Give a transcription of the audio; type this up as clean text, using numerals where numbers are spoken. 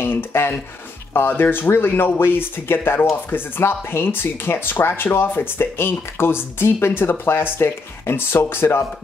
And there's really no ways to get that off because it's not paint, so you can't scratch it off. It's the ink goes deep into the plastic and soaks it up.